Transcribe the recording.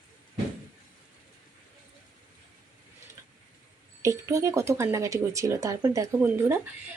একটু আগে কত কান্নাকাটি করছিল, তারপর দেখো বন্ধুরা।